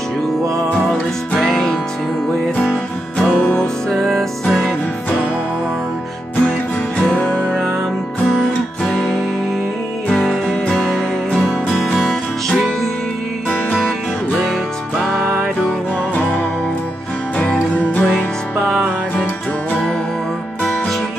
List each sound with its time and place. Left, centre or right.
1.3 s music: centre
3.3 s music: centre
7.0 s music: centre
8.4 s guitar: centre
10.0 s music: centre
15.0 s music: centre
16.2 s music: left
17.4 s music: left